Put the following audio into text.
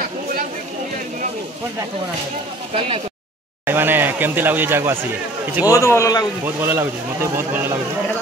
ଭାଇମାନେ, କେମିତି ଲାଗୁଛି ଜାଗାକୁ ଆସିକି? କିଛି ବହୁତ ଭଲ ଲାଗୁଛି। ବହୁତ ଭଲ ଲାଗୁଛି, ମୋତେ ବହୁତ ଭଲ ଲାଗୁଛି।